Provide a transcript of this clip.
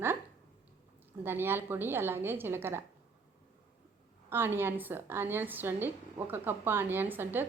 ధనియాల పొడి, అలాగే జీలకర్ర, ఆనియన్స్ చూడండి, ఒక కప్పు ఆనియన్స్ అంటే.